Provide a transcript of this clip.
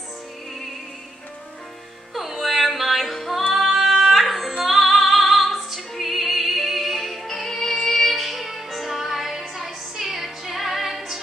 See where my heart longs to be. In his eyes I see a gentle.